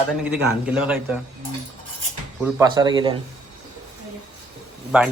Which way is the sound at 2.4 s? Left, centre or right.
Centre.